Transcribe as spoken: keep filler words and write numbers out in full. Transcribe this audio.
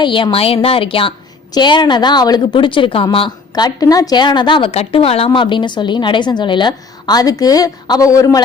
என் மயன்தான் இருக்கான், சேரனை தான் அவளுக்கு பிடிச்சிருக்காமா, கட்டுனா சேரனை தான் அவ கட்டுவாளாமா அப்படின்னு சொல்லி நடேசன் சொல்லல. அதுக்கு அவ ஒரு மலை.